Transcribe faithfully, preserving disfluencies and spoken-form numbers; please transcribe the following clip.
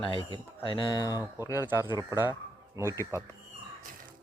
അയക്കും. അതിന് courier charge ഉൾപ്പെടെ നൂറ്റി പത്ത്.